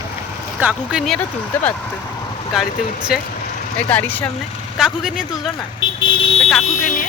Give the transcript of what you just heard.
কাকুকে নিয়ে এটা তুলতে পারতো, গাড়িতে উঠছে, এই গাড়ির সামনে কাকুকে নিয়ে তুললো না, কাকুকে নিয়ে।